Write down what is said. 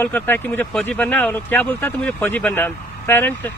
करता है कि मुझे फौजी बनना है, और क्या बोलता है तो मुझे फौजी बनना है। पेरेंट।